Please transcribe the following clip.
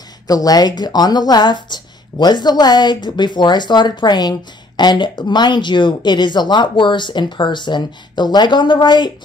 The leg on the left was the leg before I started praying. And mind you, it is a lot worse in person. The leg on the right